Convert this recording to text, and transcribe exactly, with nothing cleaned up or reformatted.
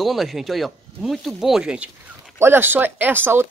Gente, olha, muito bom, gente. Olha só essa outra.